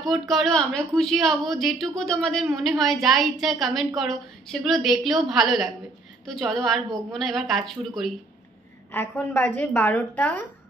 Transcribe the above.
Support করো, আমরা খুশি হব। যেটুকু তোমাদের মনে হয়, যা ইচ্ছা কমেন্ট করো, সেগুলো দেখলেও ভালো লাগবে। তো চলো আর বকবো না, এবার কাজ শুরু করি। এখন বাজে 12টা।